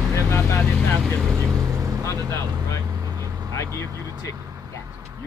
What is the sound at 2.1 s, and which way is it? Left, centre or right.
Speech, right.